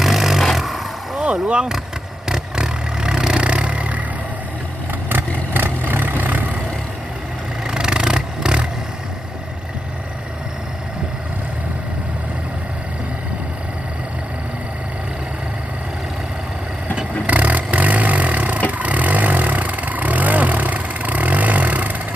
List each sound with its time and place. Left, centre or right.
0.0 s vehicle: centre
1.2 s speech: right
2.2 s vehicle: centre; by 4.0 s right
5.0 s vehicle: right
7.6 s vehicle: right
17.2 s vehicle: right